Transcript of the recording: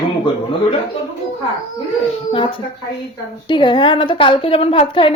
করবো না ওটা। আচ্ছা ঠিক আছে, হ্যাঁ, না তো কালকে যেমন ভাত খাই।